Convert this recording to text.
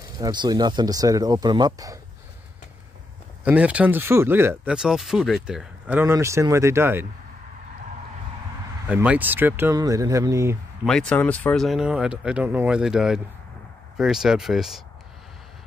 Absolutely nothing. Decided to open them up. And they have tons of food. Look at that. That's all food right there. I don't understand why they died. I mite stripped them. They didn't have any mites on them as far as I know. I don't know why they died. Very sad face.